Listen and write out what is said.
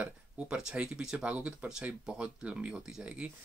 वो परछाई के पीछे भागोगे तो परछाई बहुत लंबी होती जाएगी।